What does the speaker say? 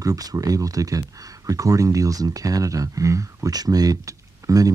Groups were able to get recording deals in Canada, which made many